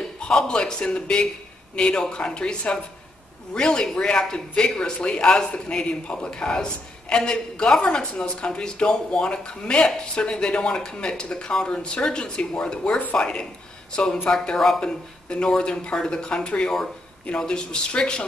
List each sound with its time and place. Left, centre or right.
0.5 s a man's voice: left